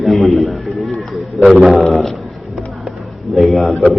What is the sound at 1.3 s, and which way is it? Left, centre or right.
Speech, centre.